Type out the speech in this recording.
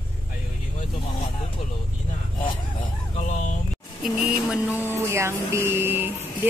Ini menu yang di